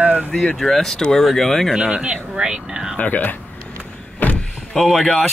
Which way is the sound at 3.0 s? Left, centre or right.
Left.